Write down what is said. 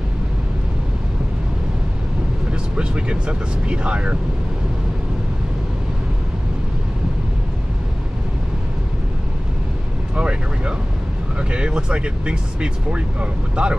I just wish we could set the speed higher. Oh wait, here we go. Okay, it looks like it thinks the speed's 40. Oh, I thought it